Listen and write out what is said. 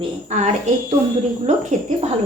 আর এই তন্দুরিগুলো খেতে ভালো।